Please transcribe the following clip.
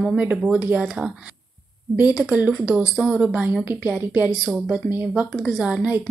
में डुबो दिया था। बेतकल्लुफ़ दोस्तों और भाइयों की प्यारी प्यारी सोहबत में वक्त गुजारना।